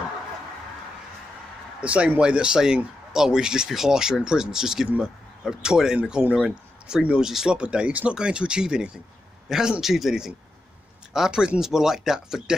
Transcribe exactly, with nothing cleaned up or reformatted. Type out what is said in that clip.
The same way that saying, oh, we should just be harsher in prisons, just give them a, a toilet in the corner and three meals of slop a day, it's not going to achieve anything. It hasn't achieved anything. Our prisons were like that for decades.